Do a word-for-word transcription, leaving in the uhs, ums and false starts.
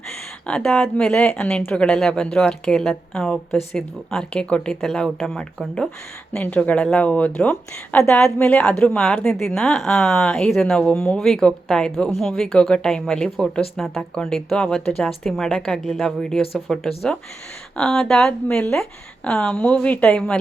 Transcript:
ಅದಾದಮೇಲೆ ನೆಂಟರುಗಳೆಲ್ಲ ಬಂದರು, ಹರಕೆ ಎಲ್ಲ ಒಪ್ಪಿಸಿದ್ವು, ಹರಕೆ ಕೊಟ್ಟಿದ್ದೆಲ್ಲ ಊಟ ಮಾಡಿಕೊಂಡು ನೆಂಟರುಗಳೆಲ್ಲ ಹೋದರು. ಅದಾದಮೇಲೆ ಅದ್ರ ಮಾರನೇ ದಿನ ಇದು ನಾವು ಮೂವಿಗೆ ಹೋಗ್ತಾಯಿದ್ವು. ಮೂವಿಗೆ ಹೋಗೋ ಟೈಮಲ್ಲಿ ಫೋಟೋಸ್ನ ತಕ್ಕೊಂಡಿತ್ತು. ಅವತ್ತು ಜಾಸ್ತಿ ಮಾಡೋಕ್ಕಾಗಲಿಲ್ಲ ವೀಡಿಯೋಸು ಫೋಟೋಸು. ಅದಾದಮೇಲೆ ಮೂವಿ ಟೈಮಲ್ಲಿ.